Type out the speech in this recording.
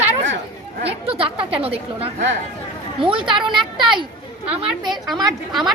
কারণ একটু ডাক্তার কেন দেখলো না? মূল কারণ একটাই, আমার।